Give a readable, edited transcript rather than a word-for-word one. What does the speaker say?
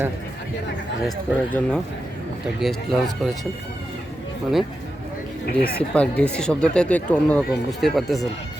Rest করার জন্য একটা গেস্ট লঞ্চ করেছেন, মানে DSC park. DSC শব্দটাই তো একটু অন্যরকম, বুঝতেই পারতেছেন।